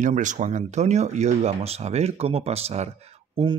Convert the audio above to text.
Mi nombre es Juan Antonio y hoy vamos a ver cómo pasar un